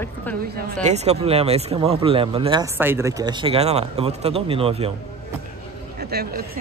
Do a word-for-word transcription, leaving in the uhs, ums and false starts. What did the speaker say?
Esse que é o problema, esse que é o maior problema. Não é a saída daqui, é a chegada lá. Eu vou tentar dormir no avião. Eu, eu.